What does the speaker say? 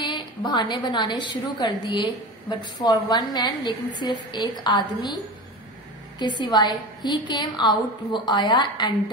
बहाने बनाने शुरू कर दिए। But for one man, लेकिन सिर्फ एक आदमी के सिवाय। He came out, वो आया, एंड।